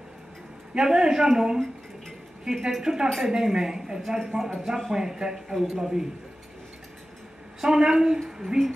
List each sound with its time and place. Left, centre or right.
0.7 s a woman's voice: centre
7.6 s speech: centre